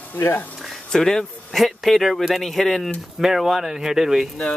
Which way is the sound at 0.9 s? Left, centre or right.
Centre.